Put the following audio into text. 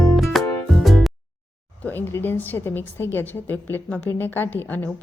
તો ઇન્ગ્રીડિયન્ટ્સ છે તે મિક્સ થઈ ગયા છે, તો એક પ્લેટમાં ભીડને કાઢી અને ઉપર.